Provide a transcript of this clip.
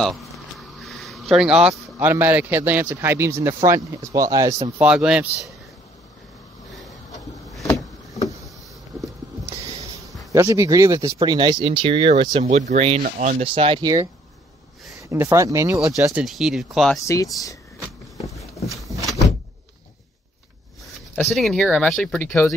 Starting off, automatic headlamps and high beams in the front, as well as some fog lamps. You'll actually be greeted with this pretty nice interior with some wood grain on the side here. In the front, manual adjusted heated cloth seats. Now sitting in here, I'm actually pretty cozy.